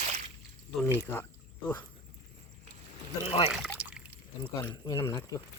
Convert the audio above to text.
ตัวนี้ก็ ตัวน้อย แต่มันก็มีน้ำหนักอยู่